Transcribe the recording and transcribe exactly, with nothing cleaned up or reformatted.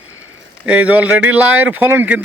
এই যে অলরেডি লাউয়ের ফলন কিন্তু।